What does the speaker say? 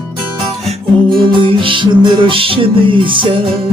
О, лиш не розчинися.